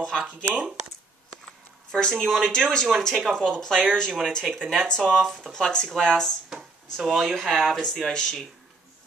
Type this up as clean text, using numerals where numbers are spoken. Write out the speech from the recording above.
Hockey game. First thing you want to do is you want to take off all the players. You want to take the nets off, the plexiglass, so all you have is the ice sheet.